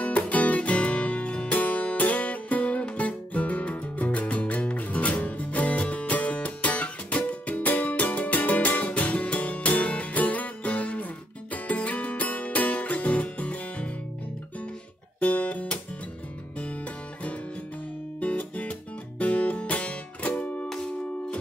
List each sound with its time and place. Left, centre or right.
0.0 s music: left
15.1 s guitar: left
18.2 s music: left
20.6 s music: centre